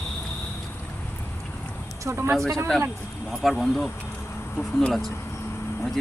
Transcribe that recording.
ছোট মাছটা কেমন লাগছে? ভাপার গন্ধ খুব সুন্দর লাগছে।